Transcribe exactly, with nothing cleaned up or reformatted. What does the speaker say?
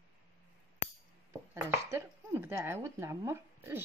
على الجدر ونبدا عاود نعمر.